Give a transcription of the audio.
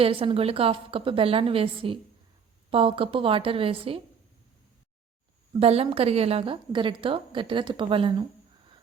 వేరుశనగలకు half cup బెల్లాన్ని వేసి పావు కప్పు వాటర్ వేసి బెల్లం కరిగేలాగా గరిటతో గట్టిగా తిప్పవలెను.